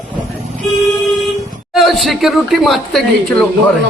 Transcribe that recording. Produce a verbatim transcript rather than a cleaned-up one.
ওই সিকিউরিটি মারতে গিয়েছিল ঘরে।